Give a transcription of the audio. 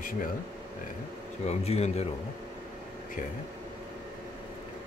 보시면, 예, 제가 움직이는 대로 이렇게.